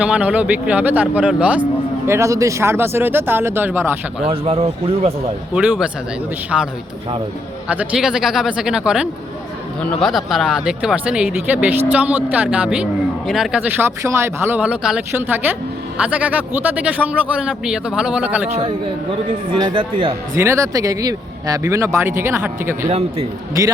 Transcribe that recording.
সমান হলেও বিক্রি হবে, তারপরে লস। এটা যদি 60 বছর হইতো তাহলে 10-12 আশা করা। 10-12 20ও বেচা যায়। 20ও বেচা যায় যদি ষাঁড় হইতো। ষাঁড় হইতো। আচ্ছা ঠিক আছে কাকা, বেচা কেনা করেন, ধন্যবাদ। আপনারা দেখতে পাচ্ছেন এইদিকে বেশ চমৎকার গাভী, এনার কাছে সব সময় ভালো ভালো কালেকশন থাকে। আচ্ছা কাকা, কোথা থেকে সংগ্রহ করেন আপনি এত ভালো ভালো কালেকশন? গরু কিনছি ঝিনাইদহ থেকে। ঝিনাইদহ থেকে কি বিভিন্ন বাড়ি থেকে না হাট থেকে কেনেন? গ্রাম থেকে।